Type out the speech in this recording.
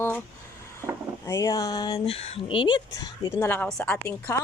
Ayan, ang init. Dito na lang ako sa ating